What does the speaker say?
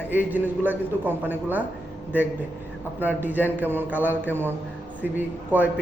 এই জিনিসগুলো কিন্তু কোম্পানিগুলা দেখবে, আপনার ডিজাইন কেমন, কালার কেমন, সিভি কয়।